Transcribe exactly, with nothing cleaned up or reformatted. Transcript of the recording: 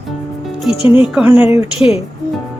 কিচেনের কর্নারে উঠে।